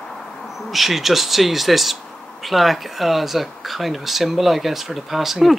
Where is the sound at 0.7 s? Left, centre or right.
Centre.